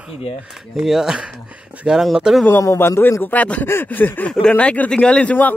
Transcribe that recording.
Dia. Iya. Sekarang tapi nggak mau bantuin kupret. Udah naik udah tinggalin semua.